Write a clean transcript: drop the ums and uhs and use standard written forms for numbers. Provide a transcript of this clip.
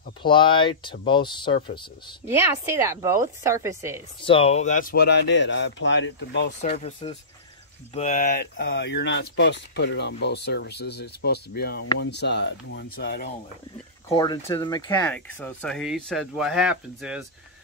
Apply to both surfaces. Yeah, I see that. Both surfaces. So that's what I did. I applied it to both surfaces, but you're not supposed to put it on both surfaces. It's supposed to be on one side only, according to the mechanic. So he said what happens is